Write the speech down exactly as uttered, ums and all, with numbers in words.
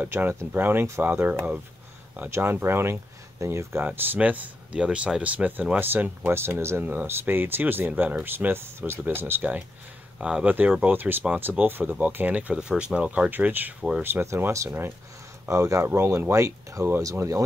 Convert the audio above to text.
Jonathan Browning, father of uh, John Browning. Then you've got Smith, the other side of Smith and Wesson. Wesson is in the spades. He was the inventor. Smith was the business guy. Uh, but they were both responsible for the Volcanic, for the first metal cartridge for Smith and Wesson, right? Uh, we got Roland White, who was one of the only